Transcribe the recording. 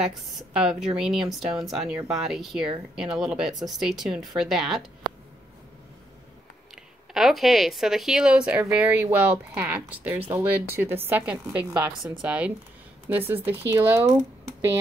Effects of germanium stones on your body here in a little bit, so stay tuned for that. Okay, so the Healos are very well packed. There's the lid to the second big box inside. This is the Helo band.